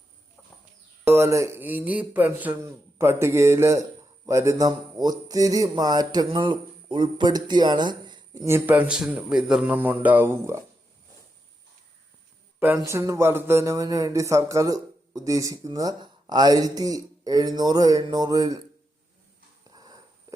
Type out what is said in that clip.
അതുപോലെ ഇനി പെൻഷൻ പട്ടികയിൽ വരുന്ന ഒത്തിരി മാറ്റങ്ങൾ ഉൾപ്പെടുത്തിയാണ് ഇനി പെൻഷൻ വിതരണം ഉണ്ടാവുക. പെൻഷൻ വർധനവിന് വേണ്ടി സർക്കാർ ഉദ്ദേശിക്കുന്നത് 1700 800.